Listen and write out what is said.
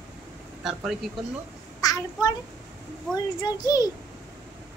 তারপরে কি করলো? তারপর বললো কি।